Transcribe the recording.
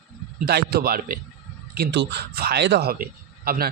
দায়িত্ব বাড়বে, কিন্তু ফায়দা হবে আপনার।